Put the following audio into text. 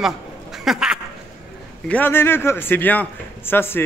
Regardez-le, c'est bien. Ça, c'est.